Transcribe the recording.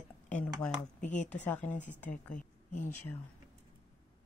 n Wild. Bigay ito sa akin ng sister ko. Yan siya.